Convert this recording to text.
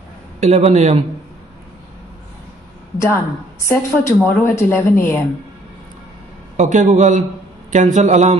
11 AM. Done. Set for tomorrow at 11 a.m. Okay Google, cancel alarm.